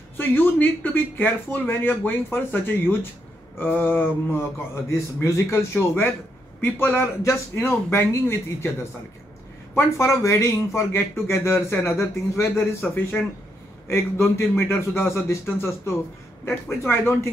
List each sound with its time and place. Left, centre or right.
0.2 s speech: left
5.2 s speech: left
9.8 s speech: left